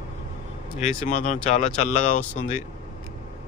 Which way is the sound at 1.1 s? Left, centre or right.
Left.